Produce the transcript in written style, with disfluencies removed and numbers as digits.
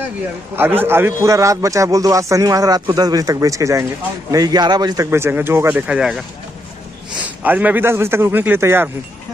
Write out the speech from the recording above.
अभी पूरा रात बचा है, बोल दो आज शनिवार रात को 10 बजे तक बेच के जाएंगे, नहीं 11 बजे तक बेचेंगे, जो होगा देखा जाएगा। आज मैं भी 10 बजे तक रुकने के लिए तैयार हूँ।